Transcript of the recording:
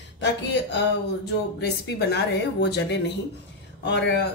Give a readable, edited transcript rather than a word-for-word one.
ताकि जो रेसिपी बना रहे हैं वो जले नहीं। और